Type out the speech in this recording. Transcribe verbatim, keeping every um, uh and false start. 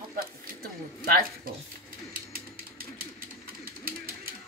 I'm about to hit them with bicycle.